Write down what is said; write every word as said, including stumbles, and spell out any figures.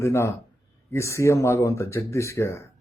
ದಿನ ಈ C M ಆಗುವಂಥ ಜಗದೀಶ್ಗೆ.